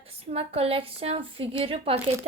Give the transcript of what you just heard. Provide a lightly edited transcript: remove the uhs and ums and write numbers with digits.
Kapışma koleksiyon figürü paketi.